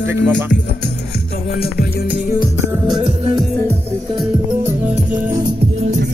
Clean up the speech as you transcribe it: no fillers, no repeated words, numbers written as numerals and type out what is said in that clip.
Take Baba.